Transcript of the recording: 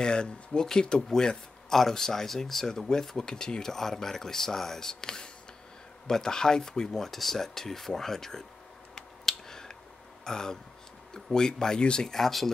And we'll keep the width autosizing, so the width will continue to automatically size, but the height we want to set to 400. By using absolute